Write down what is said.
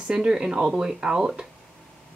Center and all the way out.